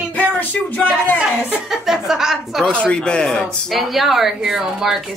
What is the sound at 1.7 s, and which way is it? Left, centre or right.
Speech, centre.